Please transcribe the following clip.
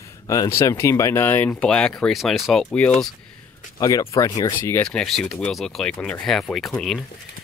On 17x9 black Raceline Assault wheels. I'll get up front here so you guys can actually see what the wheels look like when they're halfway clean.